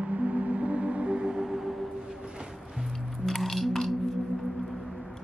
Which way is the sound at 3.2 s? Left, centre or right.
Centre.